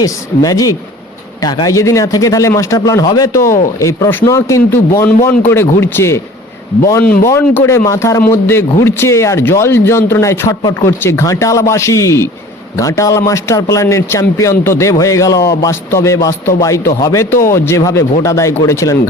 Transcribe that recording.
Magic টাকায় যদি না থাকে তাহলে মাস্টার প্ল্যান হবে তো? এই প্রশ্ন কিন্তু বন বন করে ঘুরছে, বন বন করে মাথার মধ্যে ঘুরছে আর জল যন্ত্রণায় ছটফট করছে ঘাটালবাসী। ঘাটাল মাস্টার প্ল্যানের চ্যাম্পিয়ন তো দেব হয়ে গেল, বাস্তবে বাস্তবায়িত হবে তো যেভাবে ভোট আদায় করেছিলেন।